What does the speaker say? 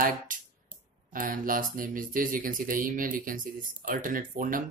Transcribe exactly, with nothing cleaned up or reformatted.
And last name is this. You can see the email, you can see this alternate phone number.